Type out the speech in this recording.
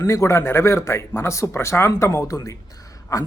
కూడా నెరవేరుతాయి. మనస్సు ప్రశాంతం అవుతుంది.